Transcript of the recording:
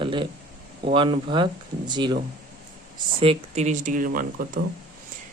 তাহলে 1 ভাগ 0। সেক 30 ডিগ্রির মান কত?